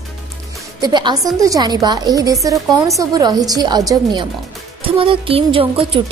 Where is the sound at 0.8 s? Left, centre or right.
Centre.